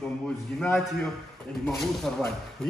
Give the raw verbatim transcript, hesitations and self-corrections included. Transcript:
Он будет сгинать ее, я не могу сорвать.